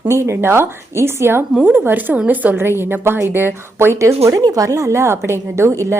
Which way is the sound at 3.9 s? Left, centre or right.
Right.